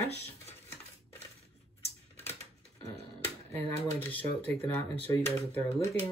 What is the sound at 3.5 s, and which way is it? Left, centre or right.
Speech, centre.